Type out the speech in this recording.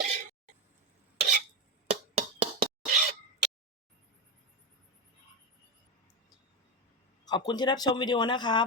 ขอบคุณที่รับชมวิดีโอนะคะ